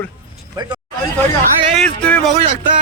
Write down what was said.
Guys, तुम्ही बघू शकता.